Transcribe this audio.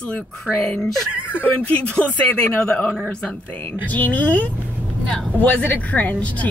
Absolute cringe when people say they know the owner of something. Jeannie? No. Was it a cringe to